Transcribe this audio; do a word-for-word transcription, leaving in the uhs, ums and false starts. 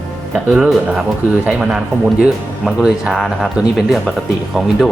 จะ error นะครับ ก็คือใช้มานานข้อมูลเยอะมันก็เลยช้านะครับ ตัวนี้เป็นเรื่องปกติของ Windows.